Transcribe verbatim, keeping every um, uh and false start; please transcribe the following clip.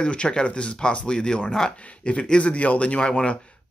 Do is check out if this is possibly a deal or not. If it is a deal, then you might want to